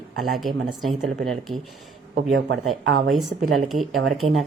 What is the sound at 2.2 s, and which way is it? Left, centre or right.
Speech, right.